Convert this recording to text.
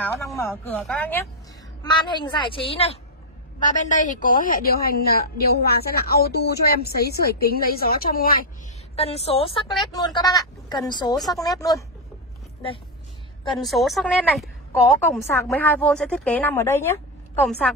Báo đang mở cửa các bác nhé. Màn hình giải trí này. Và bên đây thì có hệ điều hành, điều hòa sẽ là auto cho em, sấy sưởi kính lấy gió trong ngoài. Cần số sắc nét luôn các bác ạ. Cần số sắc nét luôn. Đây. Cần số sắc nét này, có cổng sạc 12V sẽ thiết kế nằm ở đây nhé. Cổng sạc.